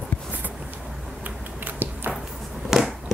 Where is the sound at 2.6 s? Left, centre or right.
Centre.